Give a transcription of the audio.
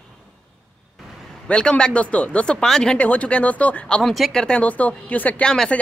Welcome back दोस्तों। दोस्तों 5 घंटे हो चुके हैं दोस्तों। अब हम चेक करते हैं दोस्तों कि उसका क्या मैसेज।